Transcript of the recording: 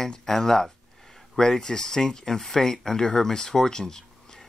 And left, ready to sink and faint under her misfortunes.